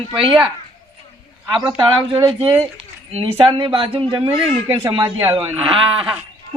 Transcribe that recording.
પૈયા આપણા તળાવ જોડે જે નિશાનની બાજુમાં જમીન ને નીકળ સમાધિ હાલવાની. હા.